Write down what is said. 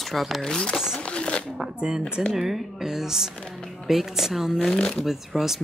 Strawberries. بعدين dinner is baked salmon with rosemary.